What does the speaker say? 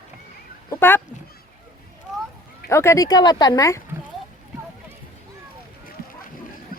Upp, upp. Åka dricka vatten med.